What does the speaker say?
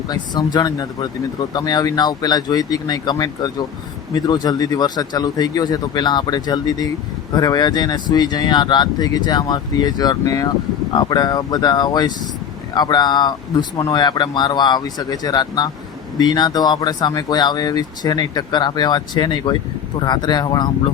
કંઈ સમજણ જ નથી પડતી મિત્રો. તમે આવી નાવ પહેલાં જોઈ હતી કે નહીં, કમેન્ટ કરજો મિત્રો. જલ્દીથી વરસાદ ચાલુ થઈ ગયો છે, તો પહેલાં આપણે જલ્દીથી ઘરે વયા જઈને સૂઈ જઈએ. આ રાત થઈ ગઈ છે. આમાં ક્રિએચરને આપણે બધા હોય, આપણા દુશ્મનો આપણે મારવા આવી શકે છે રાતના. દીના તો આપણે સામે કોઈ આવે એવી છે નહીં, ટક્કર આપે એવા છે નહીં કોઈ, તો રાત્રે પણ હુમલો.